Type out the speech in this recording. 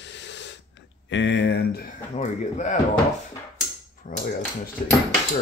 And in order to get that off, probably gotta finish taking the